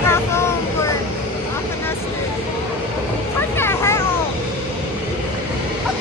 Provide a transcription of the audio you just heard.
My phone, but I finessed it. Take that hat off.